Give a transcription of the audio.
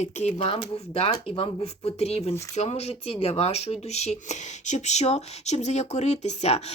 Який вам був дан і вам був потрібен в цьому житті для вашої душі. Щоб що? Щоб заякоритися.